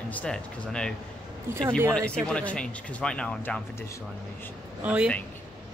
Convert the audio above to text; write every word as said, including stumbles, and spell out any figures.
Instead, because I know if you want You can do that, they said, if you want to don't they? change, because right now I'm down for digital animation. I Oh, yeah. think.